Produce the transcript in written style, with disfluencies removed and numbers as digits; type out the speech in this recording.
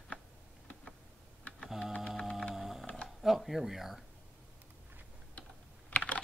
Oh, here we are.